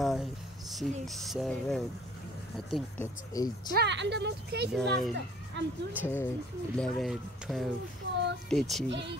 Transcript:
5, 6, 7. I think that's 8. Yeah, I'm the multiplication 9, master. I'm doing 10, 11, 12, 4, 13. 8.